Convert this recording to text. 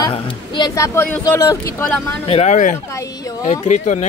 Y el sapo de un solo quitó la mano. Mira, ve, el Cristo negro.